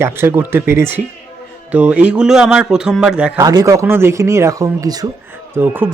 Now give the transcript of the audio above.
Capture করতে পেরেছি। তো এইগুলো আমার প্রথমবার দেখা, আগে কখনো দেখিনি এরকম কিছু, তো খুব।